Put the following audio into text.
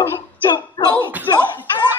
Oh.